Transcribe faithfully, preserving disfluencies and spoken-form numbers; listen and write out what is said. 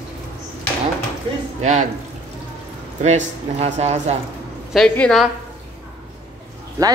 Ha? Yan. Tres na hasa-hasa. Sa'yo, ha?